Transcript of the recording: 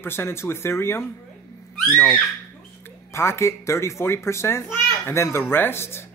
Into Ethereum, you know, pocket 30, 40%, and then the rest.